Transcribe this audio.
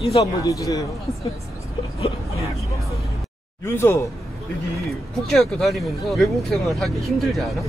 인사 한번 해주세요. 윤서, 여기 국제학교 다니면서 외국 생활 하기 힘들지 않아?